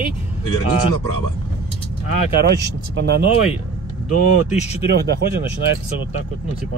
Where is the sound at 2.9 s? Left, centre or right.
Right.